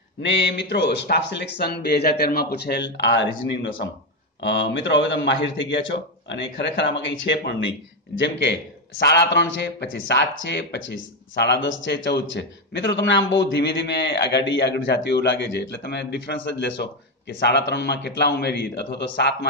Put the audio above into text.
ને મિત્રો, staff selection 2013માં પૂછેલ આ રિઝનિંગનો સમ. મિત્રો, હવે તમે માહિર થઈ ગયા છો અને ખરેખર આમાં કંઈ છે પણ નહીં. જેમ કે 3.5 છે, પછી 7 છે, પછી 10.5 છે, 14 છે. મિત્રો, તમને આમ બહુ ધીમે ધીમે આ ગાડી આગળ જતી એવું લાગે છે, એટલે તમે ડિફરન્સ જ લેશો કે 3.5માં કેટલા ઉમેરીએ અથવા તો 7માં.